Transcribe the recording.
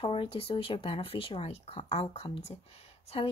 Toward social beneficial outcomes. 사회.